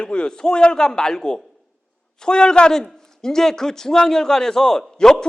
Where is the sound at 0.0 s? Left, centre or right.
Left.